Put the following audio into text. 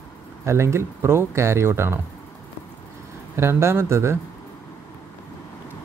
അല്ലെങ്കിൽ പ്രോ കാരിയോട്ടാണോ? രണ്ടാമത്തത്,